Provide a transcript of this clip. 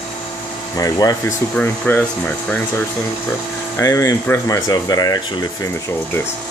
My wife is super impressed. My friends are super impressed. I even impressed myself that I actually finished all this.